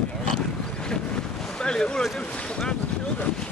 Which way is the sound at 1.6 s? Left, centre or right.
Centre.